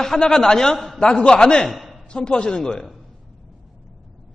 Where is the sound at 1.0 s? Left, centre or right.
Centre.